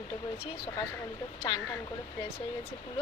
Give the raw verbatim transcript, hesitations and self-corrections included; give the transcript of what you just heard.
উঠে পড়েছি সকাল সকাল, উঠে চান টান করে ফ্রেশ হয়ে গেছি পুরো।